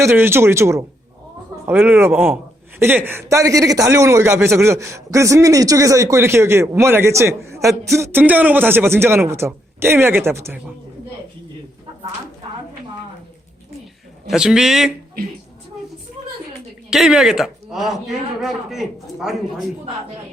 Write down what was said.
이쪽으로, 이쪽으로. 아, 일로 와봐. 어. 이게 딱 이렇게 달려오는 거야, 여기 앞에서. 그래서 승민이 이쪽에서 있고, 이렇게 여기. 뭔 말인지 알겠지? 자, 등장하는 거부터 다시 해봐. 등장하는 거부터. 게임 해야겠다부터 해봐. 자, 준비. 게임 해야겠다. 아, 게임 좀 해야겠다, 게임. 마리오, 마리오.